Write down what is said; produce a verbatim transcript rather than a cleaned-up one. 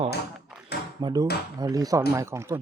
มาดูรีสอร์ทใหม่ของต้น